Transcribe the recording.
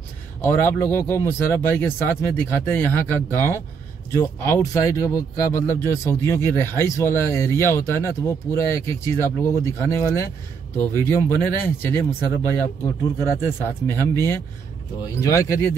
और आप लोगों को मुशर्रफ भाई के साथ में दिखाते हैं यहाँ का गांव, जो आउटसाइड का मतलब जो सऊदियों की रिहाइश वाला एरिया होता है ना, तो वो पूरा एक एक चीज़ आप लोगों को दिखाने वाले हैं। तो वीडियो में बने रहें। चलिए मुशर्रफ भाई आपको टूर कराते हैं, साथ में हम भी हैं, तो एंजॉय करिए।